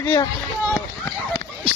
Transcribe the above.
Iya.